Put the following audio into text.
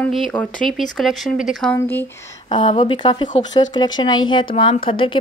और 3 piece collection भी दिखाऊंगी। वो भी काफ़ी खूबसूरत कलेक्शन आई है। तमाम खद्दर के।